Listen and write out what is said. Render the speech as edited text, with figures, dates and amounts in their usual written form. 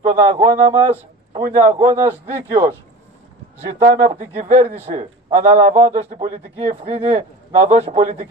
Τον αγώνα μας, που είναι αγώνας δίκαιος. Ζητάμε από την κυβέρνηση, αναλαμβάνοντας την πολιτική ευθύνη, να δώσει πολιτική.